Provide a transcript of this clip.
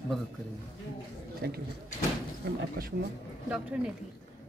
मदद करेगी। Thank you ma'am, आपका शुभ नाम? डॉक्टर निधि।